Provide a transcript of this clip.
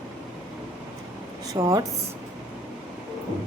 Shorts.